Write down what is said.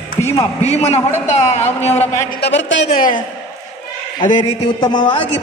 ಭೀಮನ ಹೊಡೆತ ಅವನಿಯವರ ಬ್ಯಾಟಿಂದ ಬರ್ತಾ ಇದೆ. ಅದೇ ರೀತಿ ಉತ್ತಮವಾಗಿ.